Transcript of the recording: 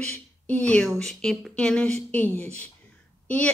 Ilhéus e pequenas ilhas. E.